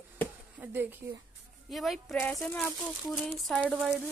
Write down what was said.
देखिए ये भाई प्रेस है, मैं आपको पूरी साइड वाइड।